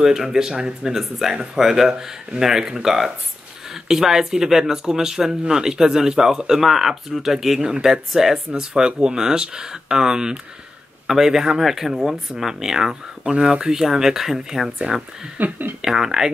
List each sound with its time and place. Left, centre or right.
0.0 s speech: centre
7.6 s speech: centre
8.5 s speech: right
14.8 s speech: centre
15.3 s speech: right
15.8 s speech: centre